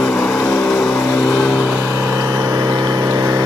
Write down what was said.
(no speech)